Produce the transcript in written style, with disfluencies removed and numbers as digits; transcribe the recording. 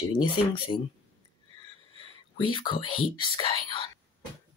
Doing your thing thing. We've got heaps going on.